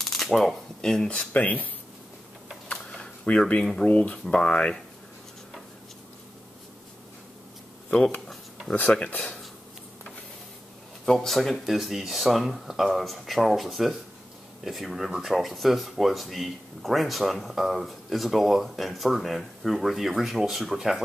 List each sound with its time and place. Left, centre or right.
0.0 s camera: centre
0.7 s speech: centre
1.1 s speech: left
2.7 s a sound: centre
3.8 s speech: left
8.9 s speech: left
9.2 s a sound: centre
11.1 s speech: centre